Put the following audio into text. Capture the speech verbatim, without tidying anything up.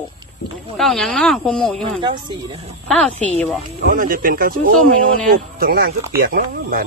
เก้าหยังเนาะคูหมูอยู่หั่น เก้าสี่นะคะ เก้าสี่บ่ อ๋อน่าจะเป็นเก้า คุณส้มให้หนูเนี่ย ข้างล่างคือเปียกเนาะบาด